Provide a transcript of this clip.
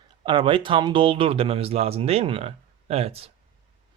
Arabayı tam doldur dememiz lazım, değil mi? Evet.